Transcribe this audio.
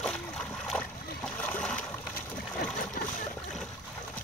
(no speech)